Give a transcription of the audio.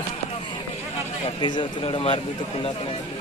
Practice ଯାଉଥିଲେ ଗୋଟେ ମାରିଦେଇ ତ କୁନା କୁନା।